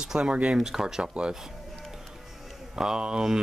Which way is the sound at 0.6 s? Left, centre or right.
Centre.